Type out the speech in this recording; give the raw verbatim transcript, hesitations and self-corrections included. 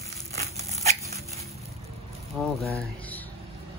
Oh guys.